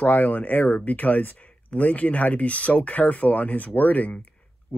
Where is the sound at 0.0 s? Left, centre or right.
Left.